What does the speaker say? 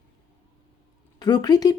প্রকৃতির।